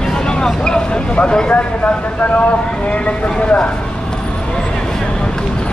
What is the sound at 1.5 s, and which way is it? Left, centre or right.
Speech, left.